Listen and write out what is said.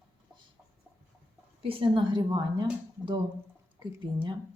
Після нагрівання до кипіння.